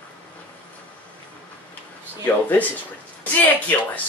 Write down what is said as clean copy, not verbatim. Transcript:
Yo, this is ridiculous.